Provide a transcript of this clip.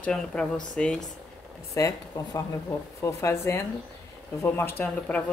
Mostrando para vocês, tá certo? Conforme eu for fazendo, eu vou mostrando para